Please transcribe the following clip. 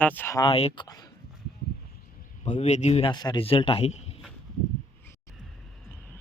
हा एक भव्य दिव्य असा रिझल्ट आहे.